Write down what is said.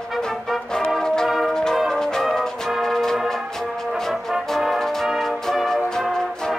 (no speech)